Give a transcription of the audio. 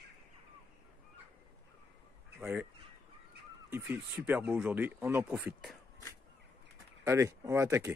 Ouais. Il fait super beau aujourd'hui, on en profite. Allez, on va attaquer.